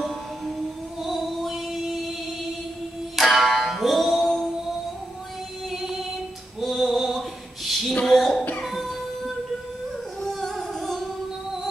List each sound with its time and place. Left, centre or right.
0.0 s music: centre
3.2 s music: centre
5.7 s music: centre
6.6 s a sound: centre
8.6 s music: centre
10.2 s music: centre